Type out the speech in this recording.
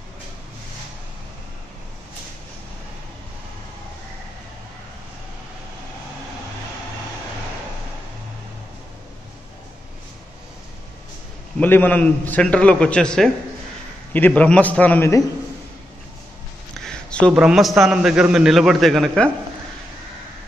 మళ్ళీ మనం సెంటర్లోకి వచ్చేస్తే ఇది బ్రహ్మస్థానం. ఇది సో బ్రహ్మస్థానం దగ్గర మీరు నిలబడితే కనుక.